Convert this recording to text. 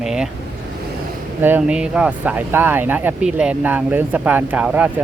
เรื่องนี้ก็สายใต้นะแอปปี้แลนด์นางเลิ้งสะพานขาวราช